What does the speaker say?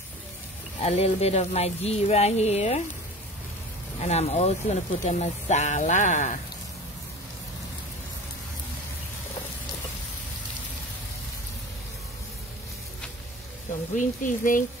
A little bit of my jeera here. And I'm also going to put a masala. Some green seasoning.